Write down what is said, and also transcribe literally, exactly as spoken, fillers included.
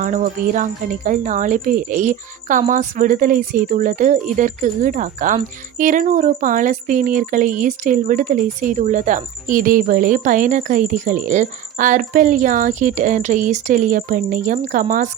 இராணுவ வீராங்கனைகள் நாலு பேரை கமாஸ் விடுதலை செய்துள்ளது. இதற்கு ஈடாக இருநூறு பாலஸ்தீனியர்களை இஸ்ரேல் விடுதலை செய்துள்ளது. இதேவேளை பயண கைதிகளில் அர்பெல் யாகிட் என்ற இஸ்ரேலிய பெண்ணையும் கமாஸ்.